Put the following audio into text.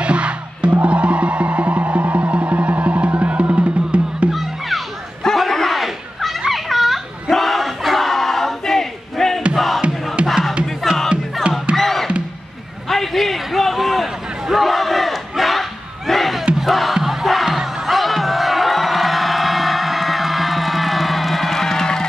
ไอทีร่วมมือ ร่วมมือนับ 1 2 3.